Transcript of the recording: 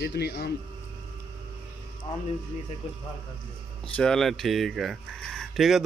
जितनी आमदनी से कुछ बाहर कर दिया। चलें, ठीक है, ठीक है।